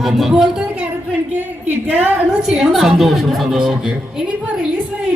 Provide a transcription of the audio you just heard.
അതുപോലത്തെ ഒരു ക്യാരക്ടർ എനിക്ക് കിട്ടിയാൽ ചെയ്യണം. സന്തോഷം, സന്തോഷം. ഓക്കെ. ഇനിയിപ്പോ റിലീസിന്.